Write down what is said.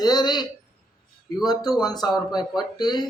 ಸೇರಿ ಇವತ್ತು 1,000 ರೂಪಾಯಿ ಕೊಟ್ಟು.